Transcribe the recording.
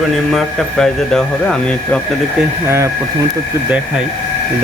সর্বনিম্ন একটা প্রাইজে দেওয়া হবে। আমি একটু আপনাদেরকে প্রথমত একটু দেখাই।